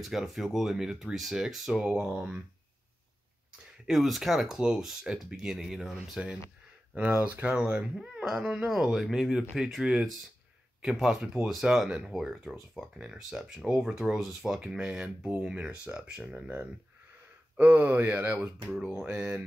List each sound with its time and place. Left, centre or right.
0.0 s speech: centre
3.9 s speech: centre
7.0 s speech: right; by 12.9 s centre
12.9 s speech: centre
14.8 s speech: centre
17.6 s speech: right
18.7 s speech: centre
19.0 s speech: right